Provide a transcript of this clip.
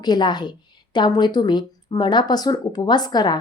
केला आहे. त्यामुळे तुम्ही मनापासून उपवास करा.